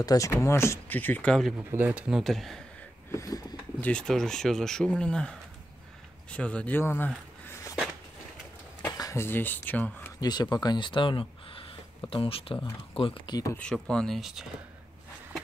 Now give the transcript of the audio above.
Тачку можешь, чуть-чуть капли попадают внутрь. Здесь тоже все зашумлено, все заделано. Здесь что? Здесь я пока не ставлю, потому что кое-какие тут еще планы есть.